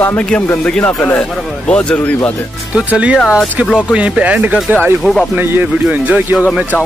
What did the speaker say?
काम है कि हम गंदगी ना फैलाए, बहुत जरूरी बात है। तो चलिए आज के ब्लॉग को यहीं पे एंड करते हैं। I hope आपने ये वीडियो एंजॉय किया होगा। मैं चाहूँ।